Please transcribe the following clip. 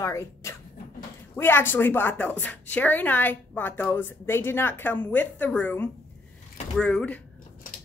Sorry. We actually bought those. Sherry and I bought those. They did not come with the room. Rude.